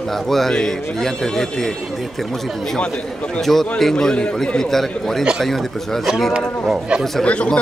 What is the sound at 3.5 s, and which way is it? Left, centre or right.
A man's voice, centre.